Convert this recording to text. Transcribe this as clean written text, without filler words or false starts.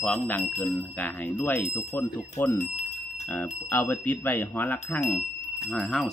ของดังขึ้นก็ให้รวยทุกคนทุกคน เอาไปติดไว้หอระฆังเฮา